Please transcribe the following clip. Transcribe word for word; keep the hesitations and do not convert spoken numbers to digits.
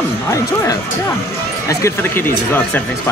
I enjoy it, yeah. It's good for the kiddies as well, because everything's quite